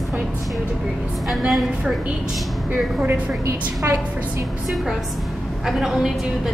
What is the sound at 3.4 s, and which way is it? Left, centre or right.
Speech, right.